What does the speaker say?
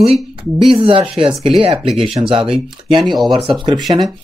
हुई, 20,000 शेयर्स के लिए एप्लीकेशंस आ गई, यानी ओवर सब्सक्रिप्शन है।